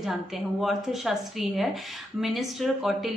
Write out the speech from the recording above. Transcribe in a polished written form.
जानते हैं, वो अर्थशास्त्री है मिनिस्टर।